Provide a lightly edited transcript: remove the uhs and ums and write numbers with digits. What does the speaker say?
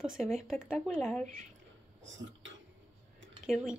Esto se ve espectacular. Exacto. Qué rico.